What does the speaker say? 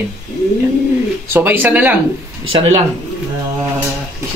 Yan. So may isa na lang. Isa na lang. Na.